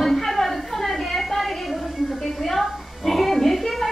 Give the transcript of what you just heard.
하루하루 편하게 빠르게 입으셨으면 좋겠고요. 지금 밀키.